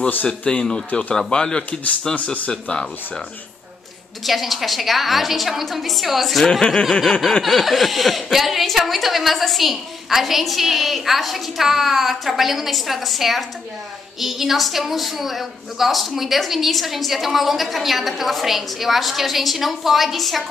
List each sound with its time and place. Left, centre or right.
0.3 s speech: left
4.3 s a woman's voice: centre